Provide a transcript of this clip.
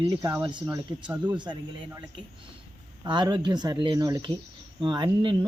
పెళ్ళి కావాల్సిన వాళ్ళకి, చదువు సరిగా లేని వాళ్ళకి, ఆరోగ్యం సరిలేని వాళ్ళకి అన్ని.